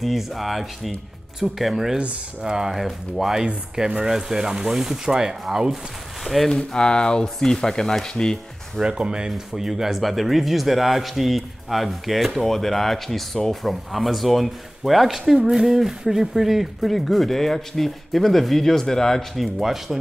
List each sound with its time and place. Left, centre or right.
0.0 s a man's voice: centre
2.0 s speech: centre
2.7 s a man's voice: centre
3.4 s speech: centre
6.5 s speech: centre
8.8 s speech: centre
9.5 s a man's voice: centre
19.3 s a man's voice: centre